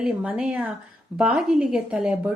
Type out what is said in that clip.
ಮನೆಯ ಬಾಗಿಲಿಗೆ ತಲೆ.